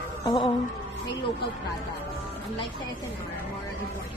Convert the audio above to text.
Oo. May local products. Unlike sa S&R, more on imported.